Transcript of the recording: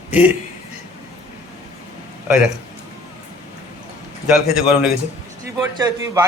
ওই দেখ, জল খেয়েছে, গরম লেগেছে। বৃষ্টি পড়ছে, তুই।